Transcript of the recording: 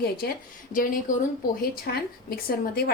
घ्यायचे आहेत, जेणेकरून पोहे छान मिक्सरमध्ये.